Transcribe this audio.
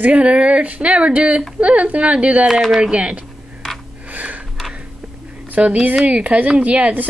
It's gonna hurt. Never do. Let's not do that ever again. So these are your cousins? Yeah, this